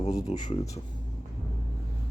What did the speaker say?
Воздушується.